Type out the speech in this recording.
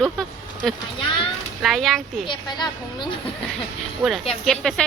หลายอย่าง หลายอย่างติ เก็บไปแล้วถุงนึง อุ้ย เก็บไปใส่